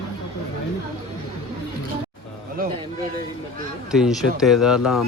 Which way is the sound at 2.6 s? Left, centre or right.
Right.